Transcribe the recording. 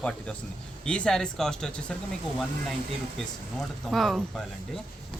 Part ఇది వస్తుంది. ఈ శారీస్ కాస్ట్ వచ్చేసరికి మీకు 190 రూపీస్, 190 రూపాయలండి.